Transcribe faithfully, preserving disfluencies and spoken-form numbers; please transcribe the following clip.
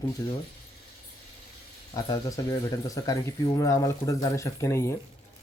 तुमच्याजवळ. आता जसं वेळ भेटेल तसं, कारण की पिऊमुळे आम्हाला कुठंच जाणं शक्य नाही आहे.